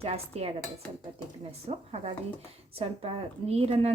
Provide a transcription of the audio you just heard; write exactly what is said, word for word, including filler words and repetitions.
ಜಾಸ್ತಿ ಆಗುತ್ತೆ ಸ್ವಲ್ಪ ತಿಕ್ನೆಸ್ಸು. ಹಾಗಾಗಿ ಸ್ವಲ್ಪ ನೀರನ್ನು.